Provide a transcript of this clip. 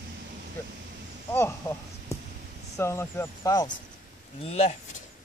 Oh, so unlucky that bounce left.